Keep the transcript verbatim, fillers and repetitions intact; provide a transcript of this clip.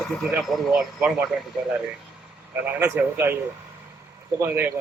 துட்டு தான் போடுவோம், போட மாட்டோம்னு போடுறாரு. நான் என்ன செய்ய விவசாயி? மொத்தமாக.